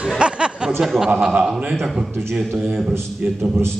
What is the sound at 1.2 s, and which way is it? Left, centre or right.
Speech, centre.